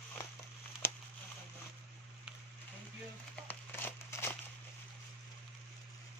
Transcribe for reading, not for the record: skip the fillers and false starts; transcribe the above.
Thank you.